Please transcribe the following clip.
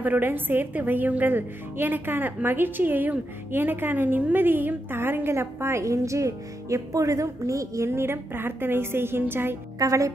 அவருடன் சேர்த்து வையுங்கள், எனக்கான மகிழ்ச்சியையும் எனக்கான நிம்மதியையும் தாருங்கள் அப்பா என்று எப்பொழுதும் நீ என்னிடம் பிரார்த்தனை செய்கின்றாய். கவலை.